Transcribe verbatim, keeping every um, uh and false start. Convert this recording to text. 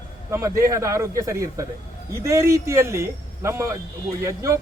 ನಮ್ಮ ದೇಹದ ಆರೋಗ್ಯ ಸರಿ ಇರ್ತದೆ. ಇದೇ ರೀತಿಯಲ್ಲಿ ನಮ್ಮ ಯಜ್ಞೋ.